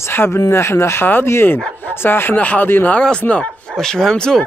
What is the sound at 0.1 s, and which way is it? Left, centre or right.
Speech, left.